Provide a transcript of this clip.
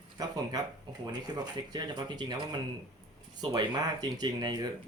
ครับผมครับ โอ้โห นี่คือแบบ texture ยอมรับจริงๆนะว่ามันสวยมากจริง ๆ ใน